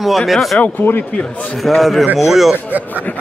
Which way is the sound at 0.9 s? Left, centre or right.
Left.